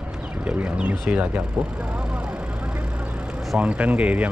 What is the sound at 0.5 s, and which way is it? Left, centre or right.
Speech, centre.